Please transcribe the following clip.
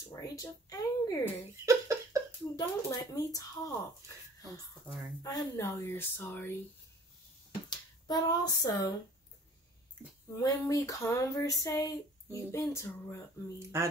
Rage of anger. You don't let me talk. I'm sorry. I know you're sorry. But also, when we conversate, you interrupt me. I